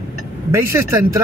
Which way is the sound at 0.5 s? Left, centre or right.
Centre.